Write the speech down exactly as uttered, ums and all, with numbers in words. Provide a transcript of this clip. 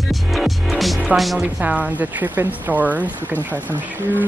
We finally found the Trippin stores. We can try some shoes.